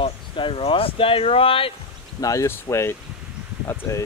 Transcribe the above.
Stay right. Stay right. Nah, you're sweet. That's E.